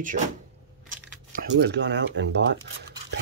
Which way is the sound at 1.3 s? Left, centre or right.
Right.